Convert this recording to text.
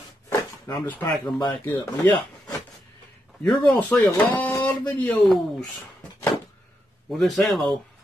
Now I'm just packing them back up. But yeah, you're going to see a lot of videos with this ammo.